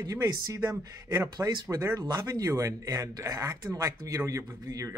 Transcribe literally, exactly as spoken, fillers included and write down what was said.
You may see them in a place where they're loving you and, and acting like, you know, you're, you're